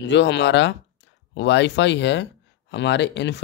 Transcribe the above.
जो हमारा वाईफाई है हमारे।